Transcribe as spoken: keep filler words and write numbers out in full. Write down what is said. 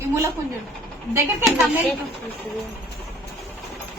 ఈ మూల కొంచెం దగ్గరికి.